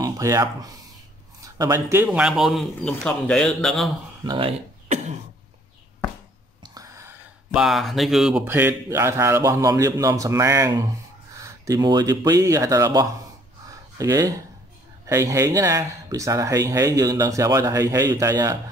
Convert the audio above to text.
ប្រាប់មិនបាច់គេបងប្អូនខ្ញុំធ្លាប់និយាយដឹងហ្នឹងហើយ។ បាទ នេះគឺប្រភេទហៅថារបស់នាំលៀបនាំសំណាងទី1 ទី2 ហៅថារបស់អីគេហេងហេងណា ភាសាថាហេងហេង យើងដឹងស្រាប់ហើយថាហេងហេងតែ។